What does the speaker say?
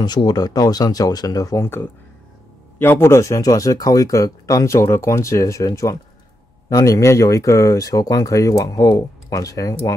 错的倒三角形的风格。腰部的旋转是靠一个单轴的关节旋转，那里面有一个球关可以往后、往前、往。